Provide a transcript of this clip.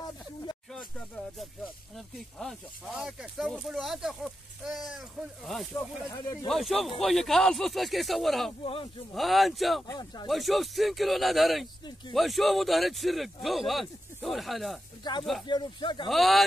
شاد دابا هذا بشاد. أنا بكيت. ها انت. هاكا صور قولوا انت خو. ها انت. وشوف خويك ها الفص فاش كيصورها. ها انت. وشوف 60 كيلو على ظهري. وشوف ظهري تشرك. شوف ها شوف الحالة. الكعبوط ديالو بشا. ها.